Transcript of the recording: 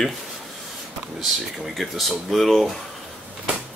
Let me see, can we get this a little?